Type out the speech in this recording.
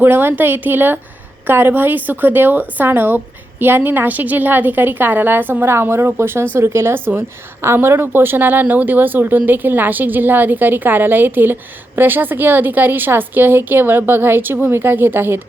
गुणवंत येथील कारभारी सुखदेव सानप यांनी नाशिक जिल्हा अधिकारी कार्यालयासमोर आमरण उपोषण सुरू केलं असून आमरण उपोषणाला 9 दिवस उलटून देखील नाशिक जिल्हा अधिकारी कार्यालय येथील प्रशासकीय अधिकारी शासकीय हे केवळ बघायची भूमिका घेत आहेत.